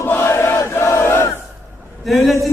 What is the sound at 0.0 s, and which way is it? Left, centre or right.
Crowd, left.